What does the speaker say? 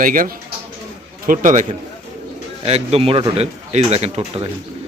Tiger ঠোঁটটা দেখেন, একদম মোটা ঠোঁটের। এই যে দেখেন ঠোঁটটা দেখেন।